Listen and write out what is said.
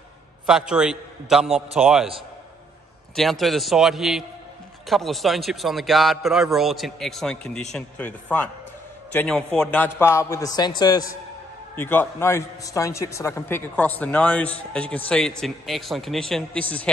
Factory Dunlop tyres. Down through the side here, a couple of stone chips on the guard, but overall it's in excellent condition through the front. Genuine Ford nudge bar with the sensors. You've got no stone chips that I can pick across the nose. As you can see, it's in excellent condition. This is how